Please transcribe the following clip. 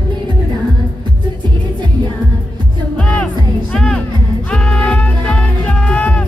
ไม่รู้หรอกทุกทีที่เธออยากจะวางใส่ฉันแอบคิดไกล